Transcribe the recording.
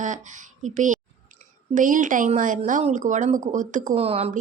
இப்போ வெயில் டைமாக இருந்தால் உங்களுக்கு உடம்புக்கு ஒத்துக்கும். அப்படி.